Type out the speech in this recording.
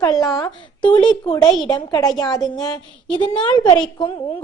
துளி கூட இடம் கிடையாதுங்க. இது நாள் வரைக்கும்.